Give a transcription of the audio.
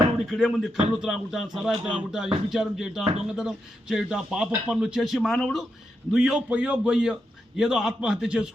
ఇక్కడ ఏముంది? కళ్ళు త్రాగుట, సరాయి త్రాగుట, వ్యభిచారం చేయుట, దొంగతనం చేయుట, పాప పనులు చేసి మానవుడు నుయ్యో పొయ్యో గొయ్యో ఏదో ఆత్మహత్య.